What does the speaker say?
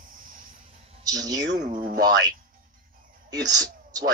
You might. It's